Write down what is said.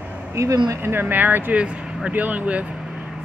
Even in their marriages or dealing with